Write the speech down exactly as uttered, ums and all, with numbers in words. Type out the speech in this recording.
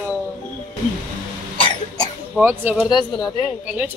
बहुत ज़बरदस्त बनाते हैं अंकल ने।